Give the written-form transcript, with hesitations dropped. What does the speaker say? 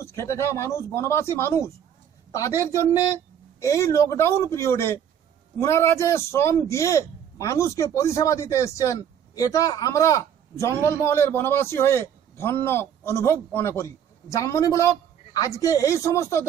খেটে খাওয়া মানুষ, বনবাসী মানুষ, তাদের জন্যে এই লকডাউন পিরিয়ডে ওনারা যে শ্রম দিয়ে মানুষকে পরিষেবা দিতে এসছেন, এটা আমরা জঙ্গলমহলের বনবাসী হয়ে ধন্য অনুভব মনে করি। জামবনি ব্লক আজকে এই সমস্ত।